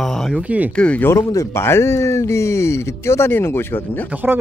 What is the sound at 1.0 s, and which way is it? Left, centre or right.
Speech, left.